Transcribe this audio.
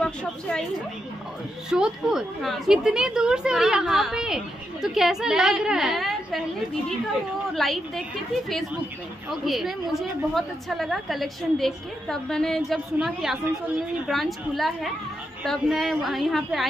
Workshop से आई हूँ। जोधपुर? हाँ। इतने दूर से और यहाँ पे, तो कैसा लग रहा है? मैं पहले दीदी का वो लाइव देखती थी फेसबुक में, उसमें मुझे बहुत अच्छा लगा कलेक्शन देख के। तब मैंने जब सुना कि आसनसोल में भी ब्रांच खुला है, तब मैं यहाँ पे आई।